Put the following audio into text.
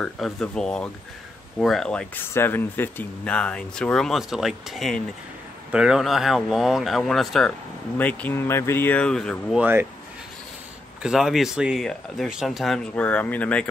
Of the vlog, we're at like 7:59, so we're almost at like 10, but I don't know how long I want to start making my videos or what, because obviously there's sometimes where I'm gonna make